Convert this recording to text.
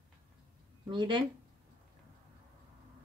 Miren.